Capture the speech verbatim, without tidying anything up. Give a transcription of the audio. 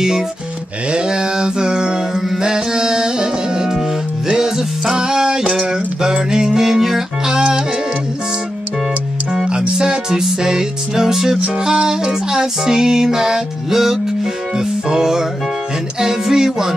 Ever met. There's a fire burning in your eyes. I'm sad to say it's no surprise I've seen that look before, and everyone.